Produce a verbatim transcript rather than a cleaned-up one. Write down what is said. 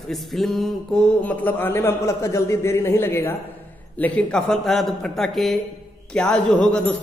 इस फिल्म को मतलब आने में हमको लगता है जल्दी देरी नहीं लगेगा, लेकिन कफन तहरा दुपट्टा के क्या जो होगा दोस्तों।